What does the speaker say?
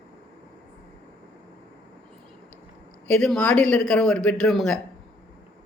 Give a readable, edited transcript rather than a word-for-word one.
இது மாடியில் இருக்கிற ஒரு பெட்ரூமுங்க.